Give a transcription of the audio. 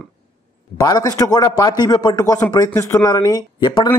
బాలకృష్ణ కూడా పార్టీపై పట్టు కోసం ప్రయత్నిస్తున్నారని, ఎప్పటి